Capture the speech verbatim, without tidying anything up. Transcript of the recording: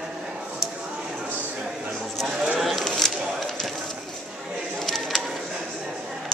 There was one ball.